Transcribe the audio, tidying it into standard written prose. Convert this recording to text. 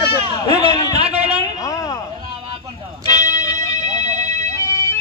उ गौलन का गौलन? हाँ।